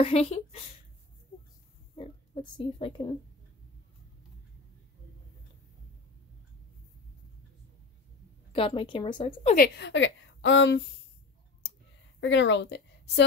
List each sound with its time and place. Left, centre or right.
0.0 s speech: left
2.0 s speech: centre
8.5 s speech: left
9.6 s speech: left
12.2 s a woman's voice: left